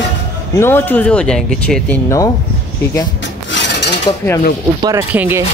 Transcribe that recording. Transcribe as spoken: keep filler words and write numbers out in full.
नौ चूज़े हो जाएंगे, छः तीन नौ, ठीक है। उनको फिर हम लोग ऊपर रखेंगे।